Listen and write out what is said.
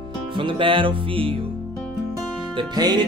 From the battlefield, they painted.